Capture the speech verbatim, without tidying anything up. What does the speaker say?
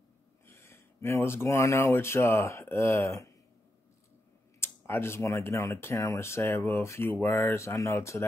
Man, what's going on with y'all? Uh, I just want to get on the camera and say a little few words. I know today.